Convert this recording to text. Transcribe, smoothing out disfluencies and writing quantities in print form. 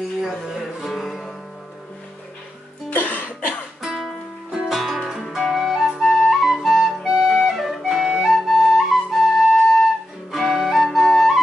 Other way.